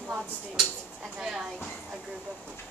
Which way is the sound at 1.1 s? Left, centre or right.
Centre.